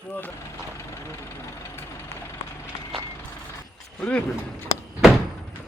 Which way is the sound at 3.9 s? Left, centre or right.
Centre.